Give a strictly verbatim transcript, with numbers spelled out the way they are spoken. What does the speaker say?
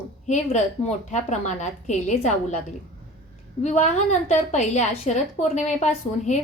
हे व्रत मोठ्या प्रमाणात केले जाऊ लागले. विवाहानंतर पहिल्या शरद पौर्णिमेपासून हे.